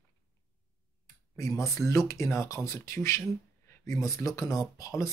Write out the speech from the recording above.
We must look in our constitution. We must look in our policy.